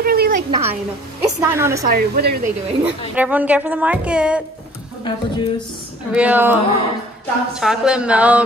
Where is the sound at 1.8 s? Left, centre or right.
Right.